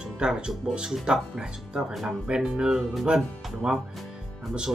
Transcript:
Chúng ta phải chụp bộ sưu tập này, chúng ta phải làm banner vân vân, đúng không? Một số.